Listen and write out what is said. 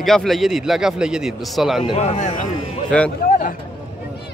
قافله جديد، لا قافله جديد بالصلاة على النبي. فين؟